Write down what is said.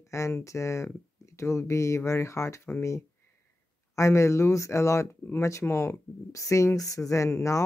and it will be very hard for me. I may lose a lot, much more things than now.